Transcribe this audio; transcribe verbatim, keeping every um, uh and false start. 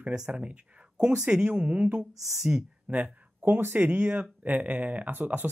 Necessariamente. Como seria o mundo se, né? Como seria é, é, a, a